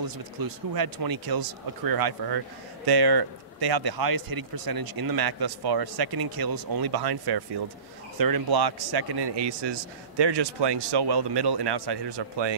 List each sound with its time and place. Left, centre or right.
0.4 s speech: right